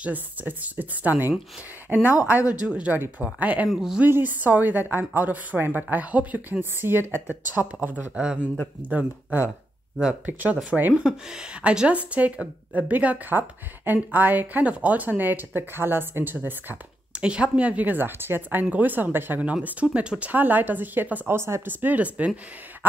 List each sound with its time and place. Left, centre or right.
0.0 s a woman's voice: right
1.9 s a woman's voice: centre
3.6 s speech: centre
4.0 s a woman's voice: right
17.2 s a woman's voice: centre; by 21.6 s right
21.6 s a woman's voice: right